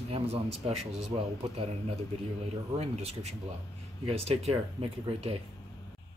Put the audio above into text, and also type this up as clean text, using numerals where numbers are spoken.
Amazon specials as well. We'll put that in another video later or in the description below. You guys take care. Make it a great day.